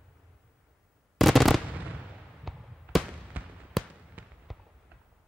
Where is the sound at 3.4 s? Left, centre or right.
Right.